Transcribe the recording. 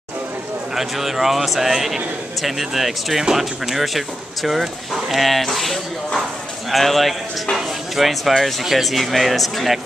I'm Julian Ramos. I attended the Extreme Entrepreneurship Tour, and I liked Dwayne Spires because he made us connect.